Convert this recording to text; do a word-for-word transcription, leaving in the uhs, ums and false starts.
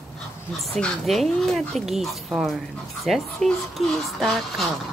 It's a day at the geese farm, Ceci's Geese dot com.